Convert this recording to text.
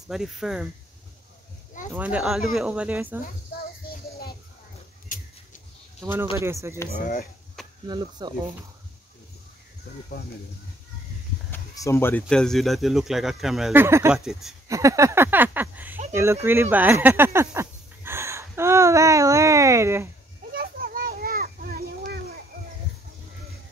Body firm. The one there all the way over there, sir. Let's go see the next one. The one over there, sir, Jason. Alright. No look so old. If somebody tells you that you look like a camel, you got it. You look really bad. Oh my word. It just look like that one. The one with